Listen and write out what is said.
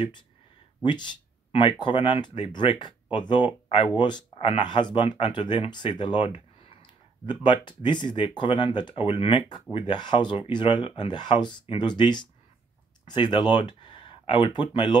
Which my covenant they break, although I was an husband unto them, saith the Lord. But this is the covenant that I will make with the house of Israel and the house in those days, says the Lord. I will put my law.